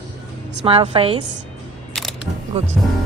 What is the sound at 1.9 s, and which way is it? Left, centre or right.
Camera, centre.